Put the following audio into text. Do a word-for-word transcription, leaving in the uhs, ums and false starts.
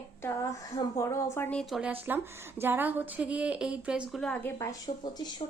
একটা বড় অফার নিয়ে চলে আসলাম। যারা হচ্ছে গিয়ে এই ড্রেসগুলো আগে বাইশশো পঁচিশশো।